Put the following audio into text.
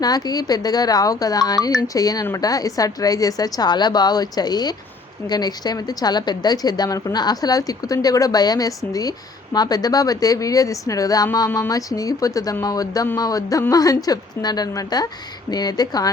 నాకు పెద్దగా రావు కదా అని నేను చెయ్యను అనమాట. ఈసారి ట్రై చేసా, చాలా బాగా వచ్చాయి. ఇంకా నెక్స్ట్ టైం అయితే చాలా పెద్దగా చేద్దాం అనుకున్నా. అసలు అవి తిక్కుతుంటే కూడా భయం వేస్తుంది. మా పెద్ద బాబు అయితే వీడియో తీస్తున్నాడు కదా, అమ్మ అమ్మమ్మ చినిగిపోతుందమ్మా, వద్దమ్మా వద్దమ్మా అని చెప్తున్నాడు అనమాట. నేనైతే.